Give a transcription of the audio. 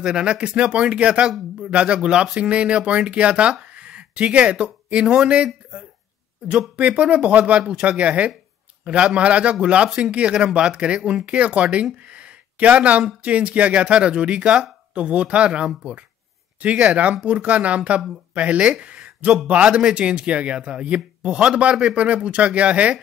रहना। किसने अपॉइंट किया था? राजा गुलाब सिंह ने इन्हें अपॉइंट किया था, ठीक है। तो इन्होंने जो पेपर में बहुत बार पूछा गया है, महाराजा गुलाब सिंह की अगर हम बात करें, उनके अकॉर्डिंग क्या नाम चेंज किया गया था रजौरी का? तो वो था रामपुर, ठीक है। रामपुर का नाम था पहले, जो बाद में चेंज किया गया था। ये बहुत बार पेपर में पूछा गया है।